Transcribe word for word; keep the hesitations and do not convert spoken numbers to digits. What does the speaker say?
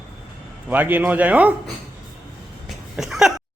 વાગી ન જાય હો.